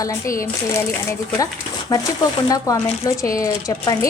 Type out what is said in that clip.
అంటే ఏం చేయాలి అనేది కూడా మర్చిపోకుండా కామెంట్లో చెప్పండి.